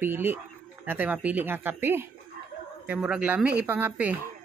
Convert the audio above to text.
Pili. Natay mapili nga kape. Kay murag lami ipangape.